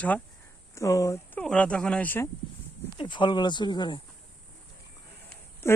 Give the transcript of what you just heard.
হয় তো ওরা তখন এসে এই ফলগুলো চুরি করে। তো।